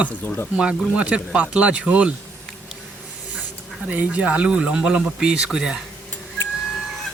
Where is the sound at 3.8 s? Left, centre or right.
Centre.